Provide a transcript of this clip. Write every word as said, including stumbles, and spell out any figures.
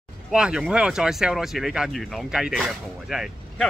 哇！容許我再 sell 多次呢間元朗雞地嘅鋪啊，真係。